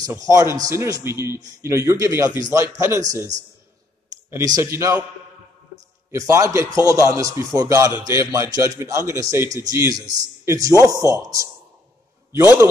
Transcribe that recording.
Some hardened sinners, you're giving out these light penances. And he said, if I get called on this before God on the day of my judgment, I'm going to say to Jesus, it's your fault. You're the